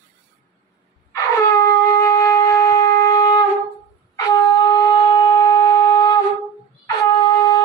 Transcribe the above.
(no speech)